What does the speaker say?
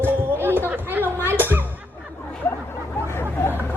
ไอ้นี่ต้องใช้ลงไม้